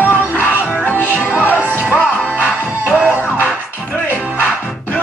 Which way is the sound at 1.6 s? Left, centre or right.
Right.